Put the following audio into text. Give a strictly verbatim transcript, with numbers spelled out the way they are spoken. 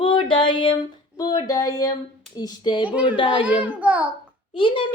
Buradayım, buradayım, işte buradayım. Yok. Yine.